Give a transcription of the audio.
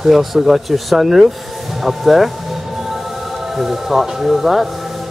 We also got your sunroof up there. Here's a top view of that.